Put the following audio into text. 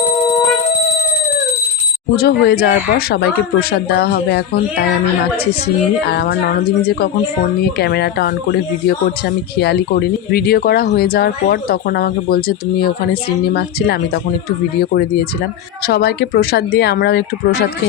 পুজো হয়ে যাওয়ার পর সবাইকে প্রসাদ দেওয়া হবে এখন, তাই আমি মাখছি সিন্নি। আর আমার ননদিনী যে কখন ফোন নিয়ে ক্যামেরাটা অন করে ভিডিও করছে আমি খেয়ালই করিনি। ভিডিও করা হয়ে যাওয়ার পর তখন আমাকে বলছে তুমি ওখানে সিন্নি মাখছিলে, আমি তখন একটু ভিডিও করে দিয়েছিলাম। সবাইকে প্রসাদ দিয়ে আমরাও একটু প্রসাদ খেয়ে।